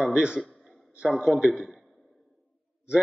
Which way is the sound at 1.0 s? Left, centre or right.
Centre.